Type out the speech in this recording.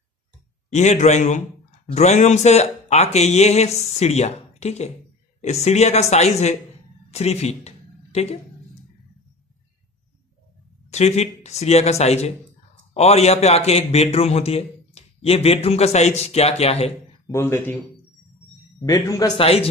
ये है drawing room. Drawing room से आके ये है सीढ़िया, ठीक है। इस सीढ़िया का साइज है 3 फीट, ठीक है, 3 फीट सीढ़िया का साइज है। और यहाँ पे आके एक बेडरूम होती है। ये बेडरूम का साइज क्या क्या है बोल देती हूँ। बेडरूम का साइज।